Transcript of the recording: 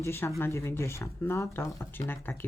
90 na 90. No to odcinek taki.